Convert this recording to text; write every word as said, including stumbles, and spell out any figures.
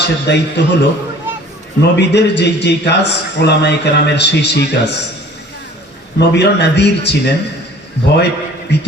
দায়িত্ব হলো নবীদের যেই যেই কাজ, ওলামায়ে কেরামের সেই সেই কাজ। নবীরা নাদির ছিলেন, ভয় ভীতি।